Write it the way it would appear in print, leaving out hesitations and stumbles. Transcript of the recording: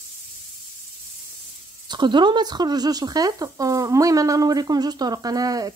تقدروا ما تخرجوش الخيط. المهم أنا غنوريكم جوج طرق. أنا.